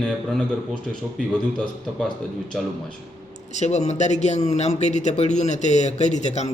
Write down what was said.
પ્રનગર પોસ્ટે સોંપી વધુ તપાસ તજવીજ ચાલુમાં છે. સાહેબ, આ મદારી ગેંગ નામ કઈ રીતે પડ્યું ને તે કઈ રીતે કામ?